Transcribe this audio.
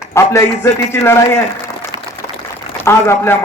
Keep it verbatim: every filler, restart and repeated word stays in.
आपल्या इज्जतीची लढाई आहे. आज आपल्या.